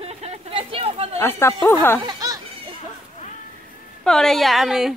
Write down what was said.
Hasta puja. Pobre Yami.